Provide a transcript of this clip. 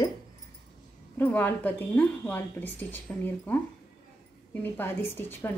அப்புறம் வால் பார்த்திங்கன்னா வால் இப்படி ஸ்டிச் பண்ணியிருக்கோம். இனி பாதி ஸ்டிச் பண்ண.